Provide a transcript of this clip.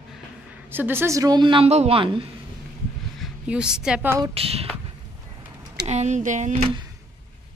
So this is room number 1. You step out and then